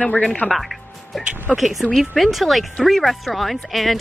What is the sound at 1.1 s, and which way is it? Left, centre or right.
Speech, centre.